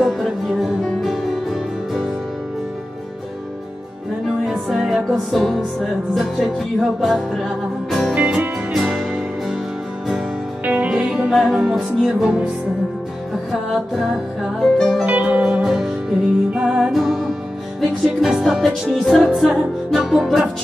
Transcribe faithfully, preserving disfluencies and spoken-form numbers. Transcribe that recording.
Prvně. Jmenuje se jako soused ze třetího patra. Její jméno mocní rvou se a chátra, chátra. Její jméno vykřikne statečný srdce na popravčí.